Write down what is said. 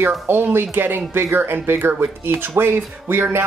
We are only getting bigger and bigger with each wave. We are now